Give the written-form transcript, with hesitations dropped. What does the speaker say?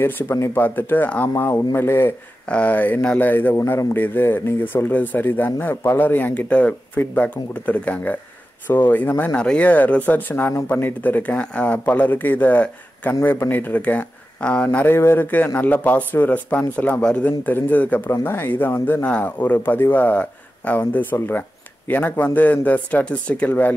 முயற்சி பண்ணி பார்த்துட்டு, ஆமாம் உண்மையிலே என்னால் இதை உணர முடியுது, நீங்கள் சொல்கிறது சரிதான்னு பலர் என்கிட்ட ஃபீட்பேக்கும் கொடுத்துருக்காங்க. ஸோ இந்த மாதிரி நிறைய ரிசர்ச் நானும் பண்ணிட்டு தான் இருக்கேன். பலருக்கு இதை கன்வே பண்ணிகிட்டு இருக்கேன். நிறைய பேருக்கு நல்ல பாசிட்டிவ் ரெஸ்பான்ஸ் எல்லாம் வருதுன்னு தெரிஞ்சதுக்கப்புறம் தான் இதை வந்து நான் ஒரு பதிவாக வந்து சொல்கிறேன். எனக்கு வந்து இந்த ஸ்டாட்டிஸ்டிக்கல் வேல்யூ.